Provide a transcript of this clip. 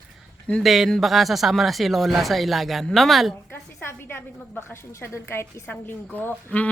And then, baka sasama na si Lola sa Ilagan. Normal. Oo, kasi sabi namin magbakasyon siya doon kahit isang linggo.